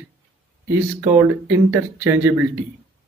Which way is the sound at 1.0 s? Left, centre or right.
Centre.